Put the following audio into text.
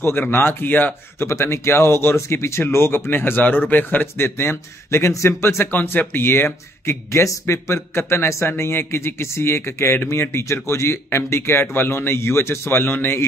को अगर ना किया तो पता नहीं क्या होगा और उसके पीछे लोग अपने हजारों रुपए खर्च देते हैं। लेकिन सिंपल सा कॉन्सेप्ट ये है कि गेस पेपर कतन ऐसा नहीं है कि जी किसी एक एकेडमी या टीचर को जी MDCAT वालों ने, UHS वालों ने,